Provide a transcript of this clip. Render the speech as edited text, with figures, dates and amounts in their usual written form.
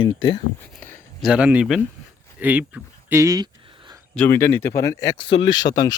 কিনতে যারা নেবেন এই জমিটা নিতে পারেন। 41 শতাংশ।